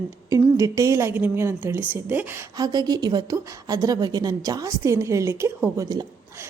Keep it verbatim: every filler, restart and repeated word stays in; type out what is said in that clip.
In detail ಆಗಿ ನಿಮಗೆ ನಾನು ತಿಳಿಸಿದ್ದೆ. ಹಾಗಾಗಿ ಇವತ್ತು ಅದರ ಬಗ್ಗೆ ನಾನು ಜಾಸ್ತಿ ಏನು ಹೇಳಲಿಕ್ಕೆ ಹೋಗೋದಿಲ್ಲ.